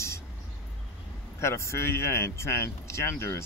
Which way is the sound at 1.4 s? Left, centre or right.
Left.